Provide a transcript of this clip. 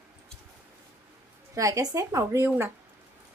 Rồi cái set màu riêu nè.